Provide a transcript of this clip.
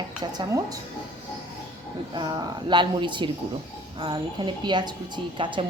1 চা চামচ লাল মরিচের গুঁড়ো। আর এখানে পেঁয়াজ কুচি, কাঁচা।